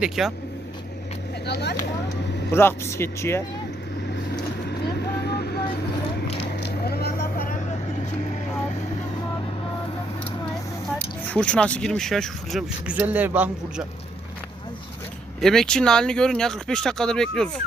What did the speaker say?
Gidelim ya. Bırak bisikletçiye. Benim param oldu lan. Oğlum valla param yoktur 2000 lira. Abimden abimden alacağım. Furç nasıl girmiş ya şu furca, şu güzelliğe bir bakın furca. Emekçinin halini görün ya, 45 dakikadır bekliyoruz.